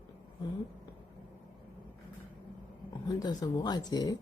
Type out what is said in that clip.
응? 혼자서 뭐하지?